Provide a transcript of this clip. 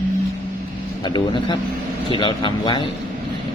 มาดูนะครับที่เราทำไว้